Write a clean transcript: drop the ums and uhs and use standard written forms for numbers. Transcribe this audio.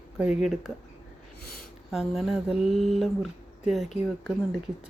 കഴുകിയെടുക്കുക. അങ്ങനെ അതെല്ലാം വൃത്തിയാക്കി വെക്കുന്നുണ്ട് കിച്ചൺ.